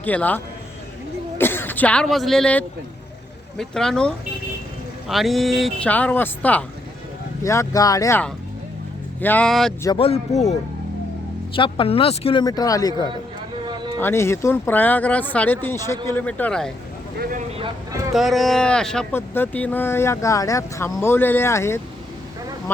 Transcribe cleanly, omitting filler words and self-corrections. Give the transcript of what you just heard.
केला. 4 वाजलेले आहेत मित्रांनो आणि 4 वाजता या गाड्या ह्या जबलपूरच्या 50 किलोमीटर अलीकड आणि इथून प्रयागराज 350 किलोमीटर आहे. तर अशा पद्धतीनं या गाड्या थांबवलेल्या आहेत.